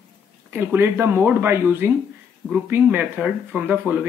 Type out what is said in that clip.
Calculate the mode by using grouping method from the following.